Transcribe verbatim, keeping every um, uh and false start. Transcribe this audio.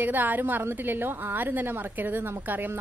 ആരും മറന്നിട്ടില്ലല്ലോ, ആരും തന്നെ മറക്കരുത്. നമുക്കറിയാം.